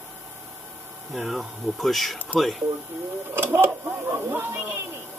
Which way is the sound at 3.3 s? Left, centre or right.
Right.